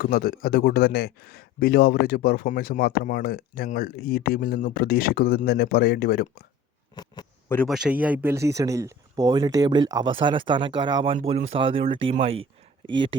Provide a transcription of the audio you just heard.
അതുകൊണ്ട് തന്നെ below average performance മാത്രമാണ് ഞങ്ങൾ ഈ ടീമിൽ നിന്നും പ്രതീക്ഷിക്കുന്നതെന്ന് തന്നെ പറയേണ്ടി വരും. ഒരുപക്ഷേ ഈ IPL സീസണിൽ പോയിന്റ് ടേബിളിൽ അവസാന സ്ഥാനക്കാരാവാൻ പോലും സാധ്യതയുള്ള ടീമായി ഈ ടീം.